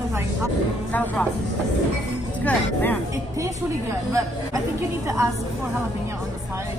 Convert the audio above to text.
Like, that was rough. It's good, man. It tastes really good, but I think you need to ask for jalapeno on the side.